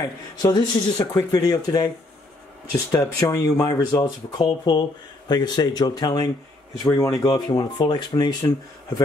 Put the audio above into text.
Alright, so this is just a quick video today, just showing you my results of a cold pull. Like I say, Joe Telling is where you want to go if you want a full explanation of